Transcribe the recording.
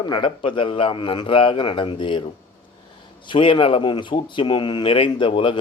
நடப்பதெல்லாம் நன்றாக நடந்தேறும். சுயநலமும் சூட்சுமமும் நிறைந்த உலகம்.